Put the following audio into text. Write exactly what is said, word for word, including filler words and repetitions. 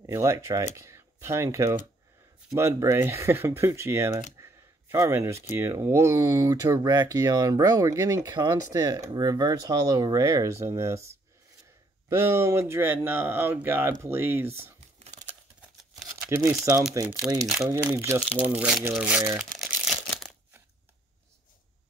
Electrike, Pineco, Mudbray, Poochyena, Charmander's cute. Whoa, Terrakion. Bro, we're getting constant reverse holo rares in this. Boom with Dreadnought. Oh, God, please. Give me something, please. Don't give me just one regular rare.